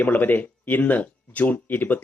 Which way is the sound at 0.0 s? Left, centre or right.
Left.